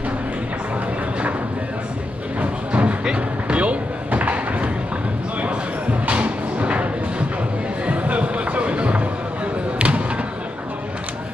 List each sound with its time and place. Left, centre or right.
2.4 s a sound: right
7.8 s music: right
9.8 s basketball bounce: right